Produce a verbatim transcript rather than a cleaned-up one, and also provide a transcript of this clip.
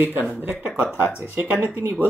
বিবেকানন্দের একটা কথা আছে, সেখানে তিনি বলছেন।